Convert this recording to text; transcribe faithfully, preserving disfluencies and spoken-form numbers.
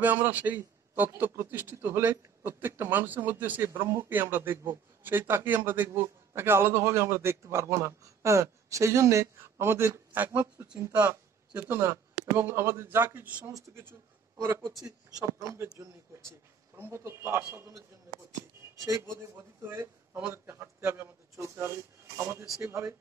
আমরা সেই তত্ত্ব প্রতিষ্ঠিত হলে প্রত্যেকটা মানুষের মধ্যে সেই ব্রহ্মকেই আমরা দেখব, সেই তাকেই আমরা দেখব, তাকে আলাদাভাবে আমরা দেখতে পারবো না। হ্যাঁ, সেই জন্যে আমাদের একমাত্র চিন্তা চেতনা এবং আমাদের যা কিছু সমস্ত কিছু আমরা করছি সব ব্রহ্মের জন্যই করছি, ব্রহ্মতত্ত্ব আস্বাদনের জন্য করছি। সেই বোধে বোধিত হয়ে আমাদেরকে হাঁটতে হবে, আমাদের চলতে হবে, আমাদের সেইভাবে।